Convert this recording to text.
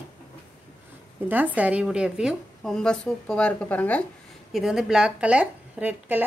இதுதான் சாரியுடைய வியூ. ரொம்ப சூப்பராக இருக்குது பாருங்கள். இது வந்து Black colour, red colour.